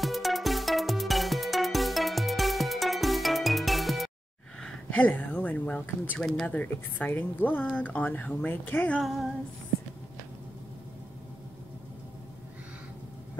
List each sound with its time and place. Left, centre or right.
0.0 s music: centre
4.9 s speech: left
9.0 s female singing: centre